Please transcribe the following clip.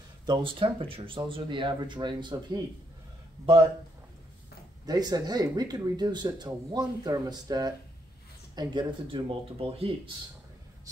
Those temperatures, those are the average range of heat. But they said, hey, we could reduce it to one thermostat and get it to do multiple heats.